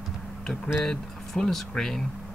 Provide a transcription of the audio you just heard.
To create a full screen,